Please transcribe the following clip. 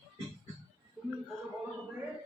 তুমি ওকে বলো।